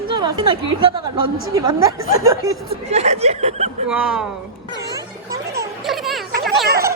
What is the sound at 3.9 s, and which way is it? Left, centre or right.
Speech, centre.